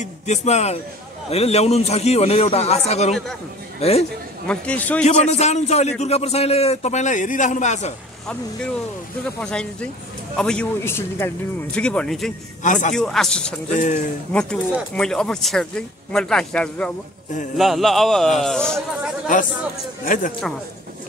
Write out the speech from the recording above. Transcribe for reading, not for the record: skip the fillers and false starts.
देशमा हैन ल्याउनुहुन्छ कि भनेर एउटा आशा गरौँ है। के भन्न चाहनुहुन्छ अहिले दुर्गा प्रसाईले तपाईलाई हेरिराख्नु भएको छ? अब मेरो दुर्गा प्रसाईले चाहिँ अब यो स्थिति निकालिदिनुहुन्छ कि भन्ने चाहिँ त्यो आशा छ चाहिँ म त्यो मैले अपेक्षा चाहिँ मैले राखिरहेको छु अब। ल ल अब हस् है त।